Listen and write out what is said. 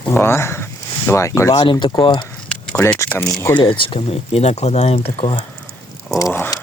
О, давай, І валим тако колечками. Колечками. І накладаємо тако. О.